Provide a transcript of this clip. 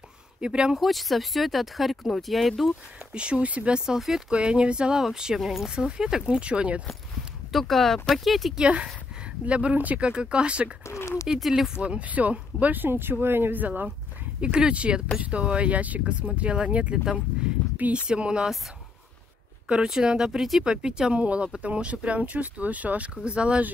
И прям хочется все это отхаркнуть. Я иду, ищу у себя салфетку, я не взяла вообще, у меня ни салфеток, ничего нет. Только пакетики для Брунчика какашек и телефон. Все, больше ничего я не взяла. И ключи от почтового ящика смотрела, нет ли там писем у нас. Короче, надо прийти попить амола, потому что прям чувствую, что аж как заложило.